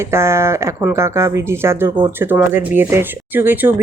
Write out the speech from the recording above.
তা এখন কাকা বিধি চাদর করছে তোমাদের বিয়েতে কিছু কিছু।